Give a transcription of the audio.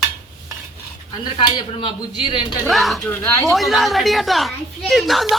అందరు కాయ చెప్పండి. మా బుజ్జి రేణుక చూడండి. హాయ్ చెప్పు. భోజనాలు రెడీ అట. తిందాం.